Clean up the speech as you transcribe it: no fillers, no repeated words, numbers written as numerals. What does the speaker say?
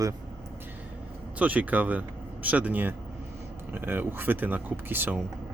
Co ciekawe, przednie uchwyty na kubki są